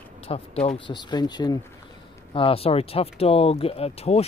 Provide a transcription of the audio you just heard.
Tough Dog suspension, sorry, Tough Dog torsion.